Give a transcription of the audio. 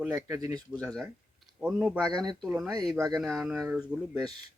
করলে একটা জিনিস বোঝা যায়, অন্য বাগানের তুলনায় এই বাগানে আনারসগুলো বেশ।